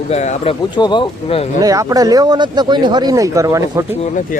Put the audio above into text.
આપણે પૂછવો ભાવ? નહીં, આપણે લેવો નથી ને કોઈની હરી નહીં કરવાની ખોટી. પૂછવું નથી.